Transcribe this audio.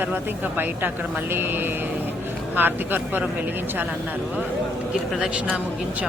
తర్వాత ఇంకా బయట అక్కడ మళ్ళీ హారతి కర్పూరం వెలిగించాలన్నారు. గిరి ప్రదక్షిణ ముగించాము.